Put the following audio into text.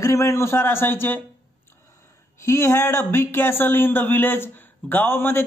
ॲग्रीमेंटनुसार असायचे. He had a big castle in the village. गावामध्ये.